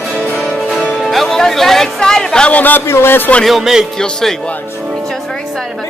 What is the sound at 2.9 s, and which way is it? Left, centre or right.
Speech, left.